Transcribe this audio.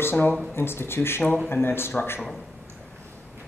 Personal, institutional, and then structural.